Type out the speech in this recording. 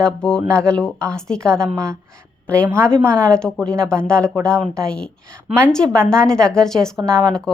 డబ్బు, నగలు, ఆస్తి కాదమ్మా, ప్రేమాభిమానాలతో కూడిన బంధాలు కూడా ఉంటాయి. మంచి బంధాన్ని దగ్గర చేసుకున్నావనుకో.